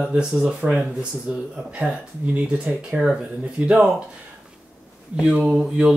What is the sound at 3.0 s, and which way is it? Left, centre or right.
Speech, centre.